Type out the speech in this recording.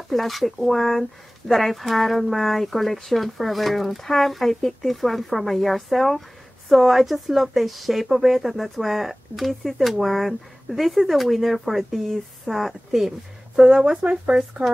Plastic one that I've had on my collection for a very long time. I picked this one from a yard sale. So I just love the shape of it, and that's why this is the one. This is the winner for this theme. So that was my first card.